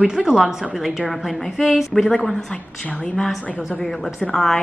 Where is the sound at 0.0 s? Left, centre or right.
Centre.